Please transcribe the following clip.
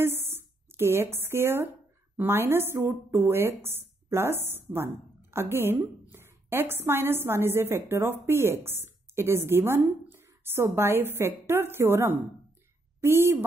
Is kx square minus root 2x plus 1. Again, x minus 1 is a factor of px. It is given. So by factor theorem, p.